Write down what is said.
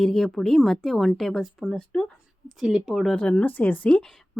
ಜೀರಿಗೆ ಪುಡಿ ಮತ್ತು 1 ಟೇಬಲ್ ಸ್ಪೂನಷ್ಟು ಚಿಲ್ಲಿ ಪೌಡರನ್ನು ಸೇರಿಸಿ.